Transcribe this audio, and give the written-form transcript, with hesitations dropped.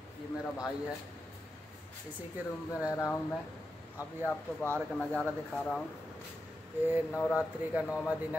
ये मेरा भाई है, इसी के रूम में रह रहा हूँ मैं। अभी आपको बाहर का नज़ारा दिखा रहा हूँ। ये नवरात्रि का 9वां दिन है।